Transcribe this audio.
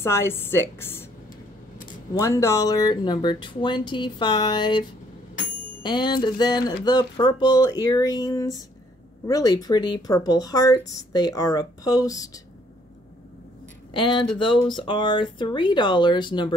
Size 6. $1, number 25. And then the purple earrings. Really pretty purple hearts. They are a post. And those are $3, number